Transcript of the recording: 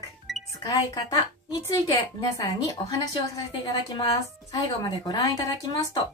使い方について皆さんにお話をさせていただきます。最後までご覧いただきますと、